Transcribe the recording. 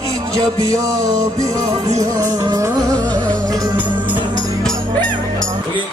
اینجا بیا بیا بیا.